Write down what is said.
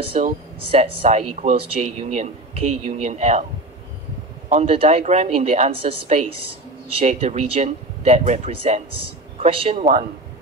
Set psi equals J union K union L. On the diagram in the answer space, shade the region that represents. Question 1.